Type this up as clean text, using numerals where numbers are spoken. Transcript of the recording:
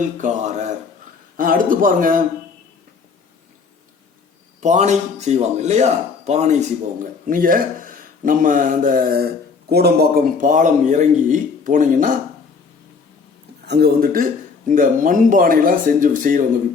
காரர். அடுத்து பாருங்க, பானை செய்வாங்க இல்லையா? பானை செய்வாங்க. நீங்க நம்ம அந்த கோடம்பாக்கம் பாலம் இறங்கி போனீங்கன்னா அங்கே வந்துட்டு இந்த மண்பானையெல்லாம் செய்கிறவங்க.